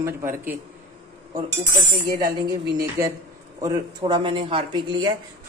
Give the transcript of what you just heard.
चम्मच भर के, और ऊपर से ये डालेंगे विनेगर, और थोड़ा मैंने हार्पिक लिया है।